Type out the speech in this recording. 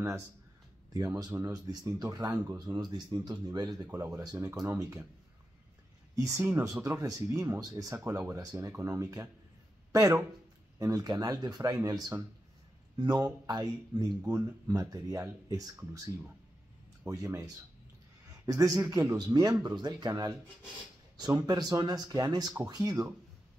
Digamos, unos distintos rangos, unos distintos niveles de colaboración económica. Y sí, nosotros recibimos esa colaboración económica, pero en el canal de Fray Nelson no hay ningún material exclusivo. Óyeme eso. Es decir, que los miembros del canal son personas que han escogido